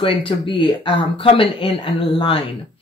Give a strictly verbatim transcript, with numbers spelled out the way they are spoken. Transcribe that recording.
Going to be um, coming in and align.